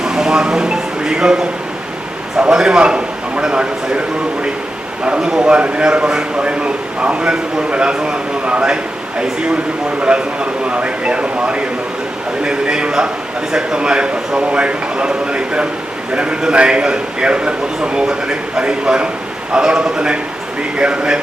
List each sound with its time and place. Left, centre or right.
0.0 s a man's voice: centre
5.0 s a man's voice: centre
10.7 s a man's voice: right